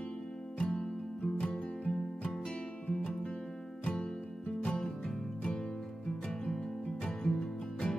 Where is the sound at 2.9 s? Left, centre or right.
Centre.